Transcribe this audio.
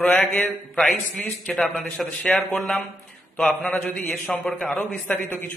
প্রয়াগের price list, যেটা আপনাদের সাথে শেয়ার করলাম। তো আপনারা যদি এর সম্পর্কে আরো বিস্তারিত কিছু